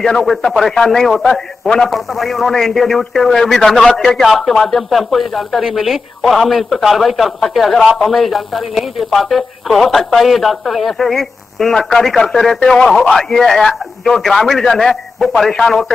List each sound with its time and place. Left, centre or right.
0.0 s a man's voice: centre